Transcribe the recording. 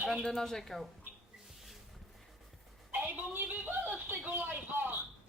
Będę narzekał. Ej, bo mnie wywala z tego live'a!